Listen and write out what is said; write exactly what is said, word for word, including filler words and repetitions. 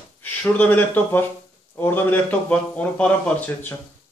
Şurada bir laptop var. Orada bir laptop var. Onu paramparça edeceğim.